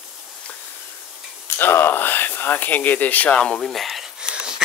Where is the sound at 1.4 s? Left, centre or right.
Left.